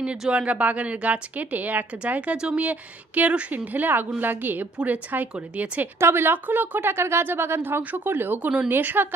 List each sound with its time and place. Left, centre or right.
0.3 s a woman's voice: right
2.3 s a woman's voice: centre
2.6 s a woman's voice: right
5.9 s a woman's voice: right